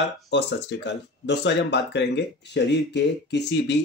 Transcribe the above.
और सत श्री अकाल। दोस्तों, आज हम बात करेंगे शरीर के किसी भी